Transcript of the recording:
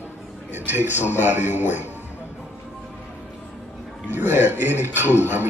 and take somebody away. Do you have any clue how many